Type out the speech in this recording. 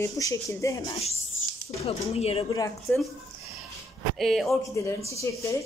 Bu şekilde hemen su kabımı yere bıraktım. Orkidelerin çiçekleri.